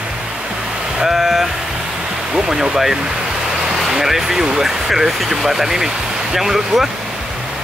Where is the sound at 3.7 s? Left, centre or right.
Centre.